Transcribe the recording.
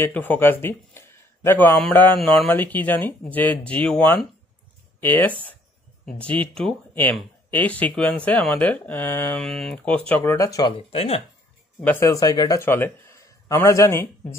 একটু ফোকাস দিই। দেখো, আমরা নর্মালি কি জানি যে G1 S G2 M এই সিকোয়েন্সে আমাদের কোষ চক্রটা চলে, তাই না? বা সেল সাইকেলটা চলে। আমরা জানি।